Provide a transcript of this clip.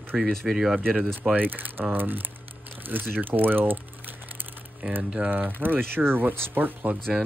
Previous video I did of this bike. This is your coil, and I'm not really sure what spark plug's in.